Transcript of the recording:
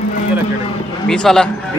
20 वाला।